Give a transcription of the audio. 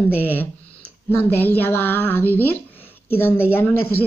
Donde él ya va a vivir y donde ya no necesita.